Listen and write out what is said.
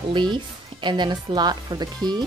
lease, and then a slot for the key.